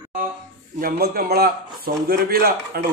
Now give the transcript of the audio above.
ഞമ്മക്ക് നമ്മളെ സൗദി അറേബ്യയിലെ.